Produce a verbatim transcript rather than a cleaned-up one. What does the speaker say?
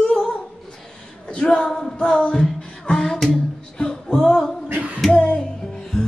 Drummer boy, I just want to play.